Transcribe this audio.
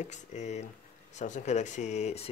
In Samsung Galaxy.